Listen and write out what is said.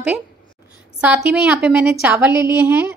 पे। साथ ही में यहाँ पे मैंने चावल ले लिए हैं।